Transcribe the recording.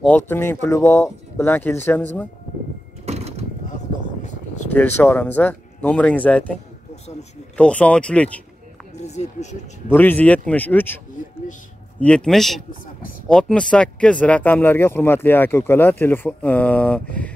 6000 puli bor bilan kelishamizmi? Kelishaveramiz, a? Nomeringizni ayting. 93lik. 173 173 70 70 68 raqamlarga, hurmatli aka ukalar, telefon.